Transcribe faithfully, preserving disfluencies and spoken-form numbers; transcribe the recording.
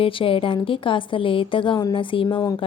చేయడానికి కాస్త లేతగా ఉన్న సీమ వంకాయ.